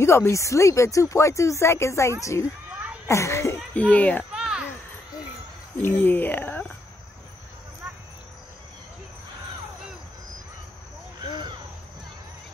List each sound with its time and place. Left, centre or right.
0.0 s speech: left
2.4 s a sound: centre
3.1 s speech: left
3.7 s speech: centre
4.3 s a sound: centre
5.8 s speech: left